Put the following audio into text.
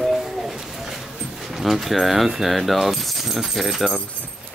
Okay, dogs. Okay, dogs.